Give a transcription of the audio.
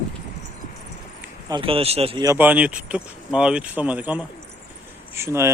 Arkadaşlar yabani tuttuk. Mavi tutamadık ama şunu.